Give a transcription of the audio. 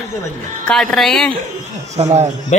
काट रहे हैं। सलाद।